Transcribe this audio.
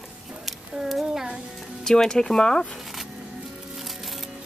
No. Do you want to take them off?